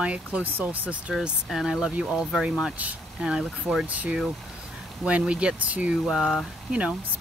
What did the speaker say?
My close soul sisters, and I love you all very much. And I look forward to when we get to, you know,